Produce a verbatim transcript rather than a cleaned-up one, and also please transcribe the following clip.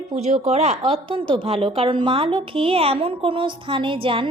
পুজো করা অত্যন্ত ভালো, কারণ মা লক্ষ্মী এমন কোনো স্থানে যান।